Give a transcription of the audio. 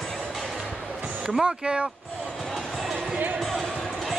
Come on, Kale.